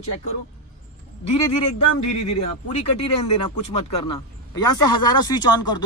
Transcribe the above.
Check करो धीरे धीरे, एकदम धीरे धीरे। हाँ पूरी कटी रहने देना, कुछ मत करना। यहाँ से हजारा स्विच ऑन कर दो।